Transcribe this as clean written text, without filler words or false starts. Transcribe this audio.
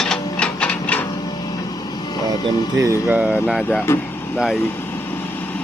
ก็เต็มที่ก็น่าจะได้อีก